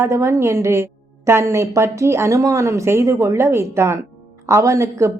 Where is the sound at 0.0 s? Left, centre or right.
Right.